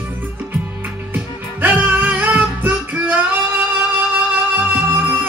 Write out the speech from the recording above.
That I have to climb.